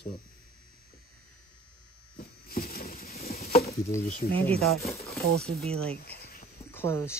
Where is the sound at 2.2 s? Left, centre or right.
Left.